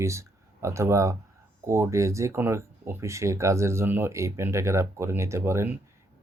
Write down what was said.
অথবা কোর্টে যে কোনো অফিসে কাজের জন্য এই পেন্টাগ্রাফ করে নিতে পারেন।